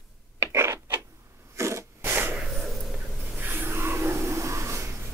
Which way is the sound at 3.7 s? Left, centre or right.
Right.